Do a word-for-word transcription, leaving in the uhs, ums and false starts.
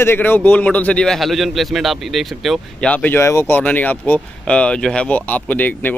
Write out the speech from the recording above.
देख रहे हो गोल मॉडल से दिया हुआ है, हेलोजन प्लेसमेंट आप देख सकते हो। यहाँ पे जो है वो कॉर्नरिंग आपको जो है वो आपको देखने को।